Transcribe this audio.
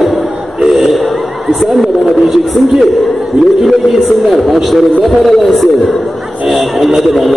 Sen de bana diyeceksin ki güle güle giysinler, başlarında paralansın. Anladım.